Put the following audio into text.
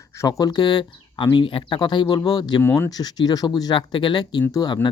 সকলকে আমি একটা কথাই বলবো যে মন চিরসবুজ রাখতে গেলে কিন্তু আপনাদের।